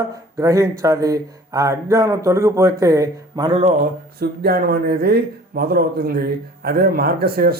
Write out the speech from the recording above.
గ్రహించాలి. ఆ అజ్ఞానం తొలగిపోతే మనలో సుజ్ఞానం అనేది మొదలవుతుంది. అదే మార్గశీర్ష.